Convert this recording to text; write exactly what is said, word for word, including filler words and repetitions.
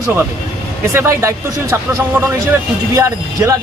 ভাবে এসএফআই দায়িত্বশীল ছাত্র সংগঠন হিসেবে কুচবিহার জেলা।